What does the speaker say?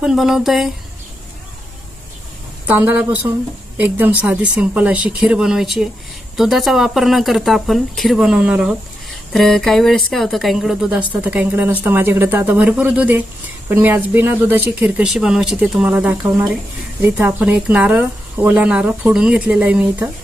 आपण बनवतोय तांदळापासून एकदम साधी सिंपल अशी खीर बनवायची आहे. दुधाचा वापर न करता आपण खीर बनवणार आहोत. तर काही वेळेस काय होतं, काहींकडे दूध असतं तर काहींकडे नसतं. माझ्याकडे तर आता भरपूर दूध आहे, पण मी आज बिना दुधाची खीर कशी बनवायची ते तुम्हाला दाखवणार आहे. तर इथं आपण एक नारळ, ओला नारळ फोडून घेतलेला आहे मी इथं.